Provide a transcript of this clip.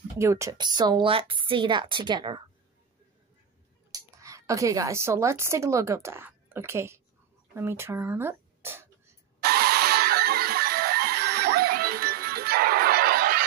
YouTube. So let's see that together. Okay guys, so let's take a look at that. Okay, let me turn on it.